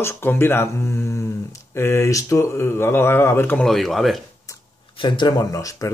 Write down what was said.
Combina, a ver cómo lo digo, a ver, centrémonos, perdón.